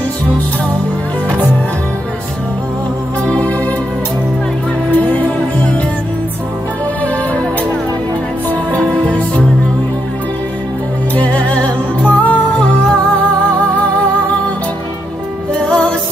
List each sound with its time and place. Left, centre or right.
3.3 s music: centre
4.9 s music: left
8.5 s music: centre
11.1 s music: centre
15.5 s music: centre